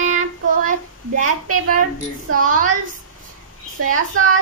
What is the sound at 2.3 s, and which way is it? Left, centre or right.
Speech, right.